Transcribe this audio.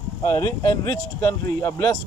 A enriched country, a blessed.